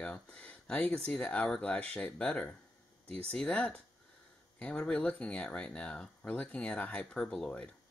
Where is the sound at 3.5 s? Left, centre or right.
Centre.